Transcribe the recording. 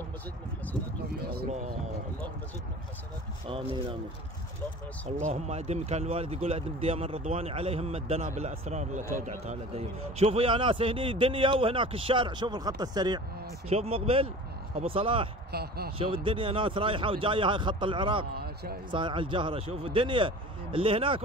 اللهم زد من حسناتهم. الله. اللهم زد من حسناتهم. امين امين. اللهم آدم، كان الوالد يقول آدم ديام الرضواني عليهم مدنا بالاسرار التي اودعتها لديهم. شوفوا يا ناس هني دنيا وهناك الشارع، شوفوا الخط السريع، شوف مقبل أبو صلاح، شوف الدنيا ناس رايحة وجاية، هاي خط العراق صاير على الجهره. شوفوا الدنيا اللي هناك.